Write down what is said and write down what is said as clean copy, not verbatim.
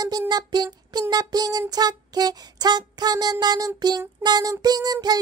빛나핑, 빛나핑은 착해. 착하면 나눔핑, 나눔핑은 별.